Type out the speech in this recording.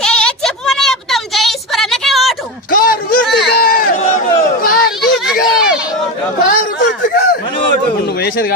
చెప్పమని చెప్తాం, జై ఈశ్వరన్నకే ఓటు. కారు గుర్తుగా, కారు గుర్తుగా, కారు గుర్తుగా. నువ్వు వేసేది.